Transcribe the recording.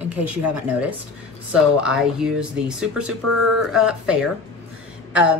In case you haven't noticed. So I use the Super, Super Fair.